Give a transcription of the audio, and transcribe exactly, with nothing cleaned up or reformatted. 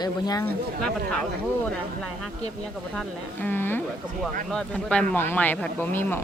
เอ้ยบ่ยัง ลาบปะเถาโหนะลายห้าเก็บเนี้ยกับท่านแล้ว อืม กระบวงลอยไป คันไปหม่องใหม่ผัดบ่มีหม่อง